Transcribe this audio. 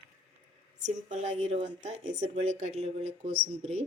ಸಿಂಪಲ್ಲಾಗಿರುವಂಥ ಹೆಸರುಬೇಳೆ ಕಡಲೆಬೇಳೆ ಕೋಸಂಬರಿ.